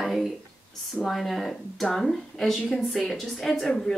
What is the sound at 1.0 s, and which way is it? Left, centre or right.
Speech, centre.